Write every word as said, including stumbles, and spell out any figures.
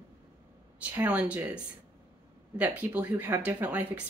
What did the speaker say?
challenges that people who have different life experiences.